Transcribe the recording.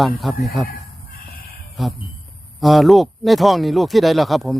านครับนี่ครับ ครับ ลูกในท้องนี่ลูกที่ใดแล้วครับผม